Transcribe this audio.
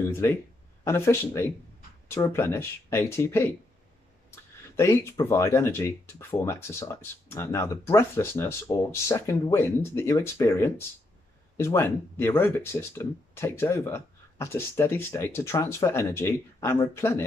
Smoothly and efficiently to replenish ATP. They each provide energy to perform exercise. Now, the breathlessness or second wind that you experience is when the aerobic system takes over at a steady state to transfer energy and replenish.